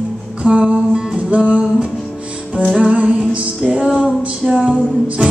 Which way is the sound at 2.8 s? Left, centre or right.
Right.